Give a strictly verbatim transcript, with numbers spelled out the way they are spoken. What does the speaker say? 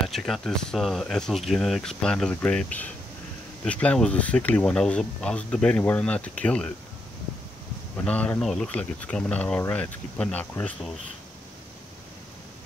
Check out this uh, Ethos Genetics plant of the grapes. This plant was a sickly one. I was I was debating whether or not to kill it, but no, I don't know. It looks like it's coming out all right. It's keep putting out crystals.